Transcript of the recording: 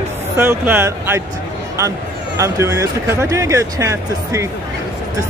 So glad I'm doing this because I didn't get a chance to see.